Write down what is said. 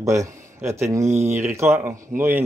Это не реклама, но я